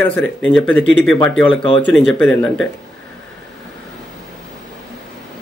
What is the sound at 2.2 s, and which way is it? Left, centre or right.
Speech, centre.